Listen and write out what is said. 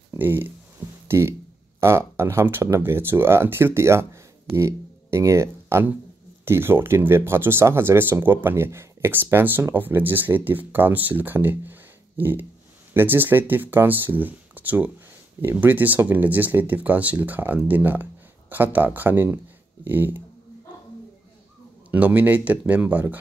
Ih tih a an hamthatna ve chu an thil tih a ih enge an tih hlawhtlin ve pakhat chu 1992 expansion of Legislative Council kha ni. Ih Legislative Council chu ih British hovin Legislative Council kha an din a, khatah khanin ih nominated member.